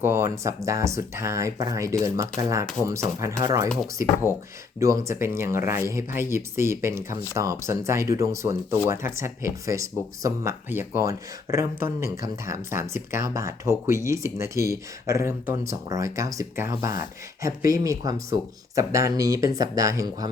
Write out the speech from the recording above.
กรณ์สัปดาห์สุดท้ายปลายเดือนมกราคม 2566 ดวงจะเป็นอย่างไรให้ไพ่ยิปซีเป็นคำตอบสนใจดูดวงส่วนตัวทักแชทเพจ Facebook สมมพยากรณ์เริ่มต้น 1 คำถาม 39 บาท โทรคุย 20 นาที เริ่มต้น 299 บาท happy มีความสุข สัปดาห์นี้เป็นสัปดาห์แห่งความ